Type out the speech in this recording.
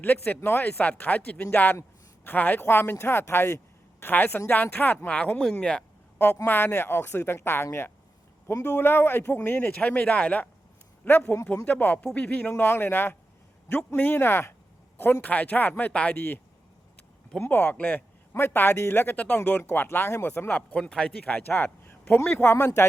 เล็กเศษน้อยไอสัตว์ขายจิตวิญญาณ ขายความเป็นชาติไทย ขายสัญญาณชาติหมาของมึงเนี่ย ออกมาเนี่ยออกสื่อต่างๆ เนี่ย ผมดูแล้วไอ้พวกนี้เนี่ยใช้ไม่ได้แล้ว แล้วผมจะบอกผู้พี่ๆน้องๆเลยนะ ยุคนี้นะคนขายชาติไม่ตายดี ผมบอกเลย ไม่ตายดีแล้วก็จะต้องโดนกวาดล้างให้หมดสำหรับคนไทยที่ขายชาติ ผมมีความมั่นใจ